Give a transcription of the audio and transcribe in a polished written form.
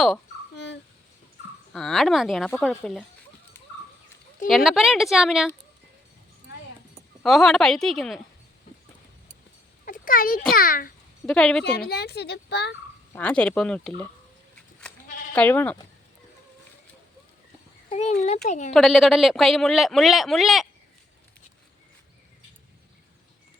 ഓ, ആട് മാന്തിയാണ്, അപ്പൊ കുഴപ്പമില്ല. എണ്ണപ്പനയുണ്ട് ചാമിന. ഓഹോ, അവിടെ പഴുത്തിരിക്കുന്നു. ഇത് കഴിവി തിന്നു. ഞാൻ ചെരുപ്പൊന്നും ഇട്ടില്ല, കഴുവണം. തൊടല്ലേ തൊടല്ലേ, കയ്യിൽ മുള്ള മുള്ള മുള്ള.